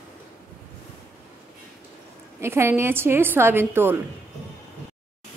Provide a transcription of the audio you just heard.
এখানে নিয়েছি সয়াবিন তেল।